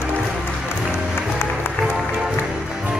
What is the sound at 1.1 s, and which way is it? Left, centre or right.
Music, left.